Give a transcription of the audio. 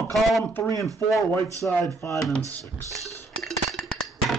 McCollum, 3 and 4. Whiteside, 5 and 6.